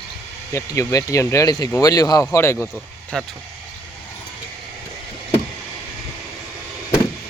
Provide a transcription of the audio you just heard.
પેટીયું બેટીયું ready થઈ ગયું. ઓલ્યું હાવ હળે ગયું તું ઠાઠું.